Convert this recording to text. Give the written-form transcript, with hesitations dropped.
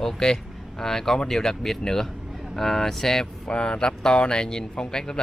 Ok, có một điều đặc biệt nữa, xe Raptor này nhìn phong cách rất là.